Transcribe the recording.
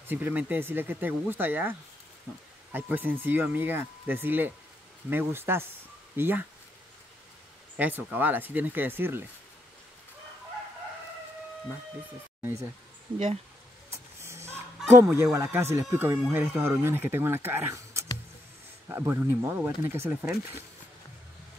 Simplemente decirle que te gusta ya. No. Ay, pues sencillo, amiga. Decirle, me gustas. Y ya. Eso, cabal, así tienes que decirle. Va, listo. Me dice. Ya. ¿Cómo llego a la casa y le explico a mi mujer estos aruñones que tengo en la cara? Ah, bueno, ni modo, voy a tener que hacerle frente.